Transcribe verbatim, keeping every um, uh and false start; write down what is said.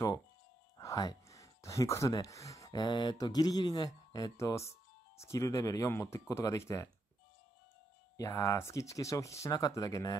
ょう。はい。ということで、えーっと、ギリギリね、えーっと、スキルレベルよん持っていくことができて、いやー、スキチケ消費しなかっただけね。